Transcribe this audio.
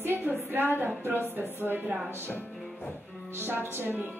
Svjetlost grada prospe svoje draže. Šapće mi.